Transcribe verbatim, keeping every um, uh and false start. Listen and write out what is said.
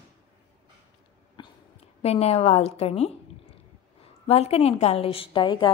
പിന്നെ balcony balcony എനിക്ക് നല്ല ഇഷ്ടമായി.